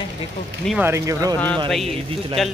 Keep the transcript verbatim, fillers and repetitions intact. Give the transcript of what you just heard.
देखो नहीं मारेंगे ब्रो, नहीं मारेंगे, हाँ भाई तू चल।